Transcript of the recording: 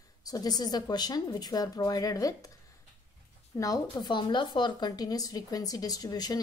So this is the question which we are provided with. Now the formula for continuous frequency distribution.